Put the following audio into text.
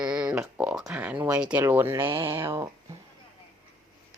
มะกอกหาหน่วยจะหล่นแล้ว